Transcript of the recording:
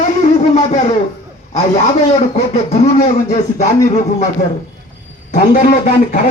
దాన్ని రూపుమాపారు. ఆ 57 కోట్ల దుర్వినియోగం చేసి దాన్ని రూపుమాపారు. తొందరలో దాన్ని.